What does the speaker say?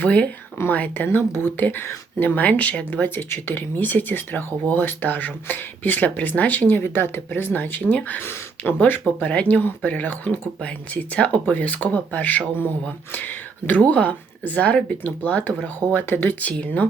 Ви маєте набути не менше як 24 місяці страхового стажу. Після призначення від дати призначення або ж попереднього перерахунку пенсії. Це обов'язкова перша умова. Друга: заробітну плату враховувати доцільно.